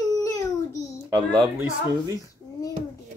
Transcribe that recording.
Smoothie. A lovely smoothie? Smoothie.